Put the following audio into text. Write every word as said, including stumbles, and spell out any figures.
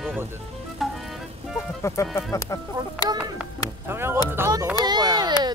거거든. 어쩜 청양고추 나도 넣은 거야.